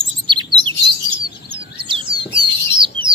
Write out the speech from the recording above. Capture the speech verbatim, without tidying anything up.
(no speech)